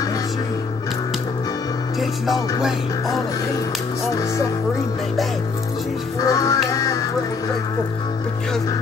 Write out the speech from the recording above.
And she takes it all away, all the pain, all the suffering, baby. She's forever, forever grateful because.